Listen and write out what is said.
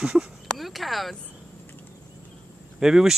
Moo cows. Maybe we should.